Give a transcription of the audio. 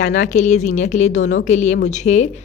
के लिए, जीनिया के लिए, दोनों के लिए मुझे।